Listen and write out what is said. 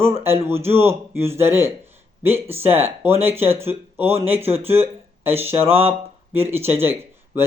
El vucuh yüzleri. Bi'se o ne kötü eşşerab bir içecek. Ve.